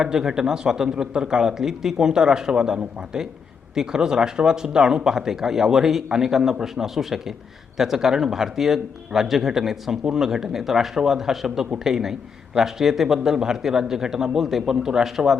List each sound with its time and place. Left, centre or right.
0.0 s speech: centre